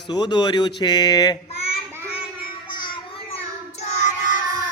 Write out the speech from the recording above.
શું દોર્યું છે?